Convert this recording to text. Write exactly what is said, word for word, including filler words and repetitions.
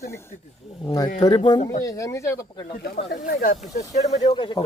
नाही तरी पण ह्यांनीच एकदा पकडला होता. नाही का शेडमध्ये हो का?